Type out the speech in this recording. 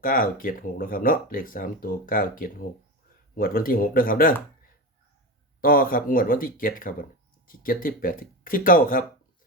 976นะครับเนาะเลข3ตัว976งวดวันที่6นะครับเด้อ ต่อครับงวดวันที่7ครับที่7ที่8ที่9ครับ